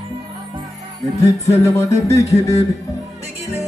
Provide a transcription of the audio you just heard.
Me did tell them at the beginning.